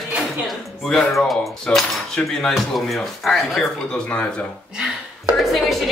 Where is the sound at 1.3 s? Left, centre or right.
Centre.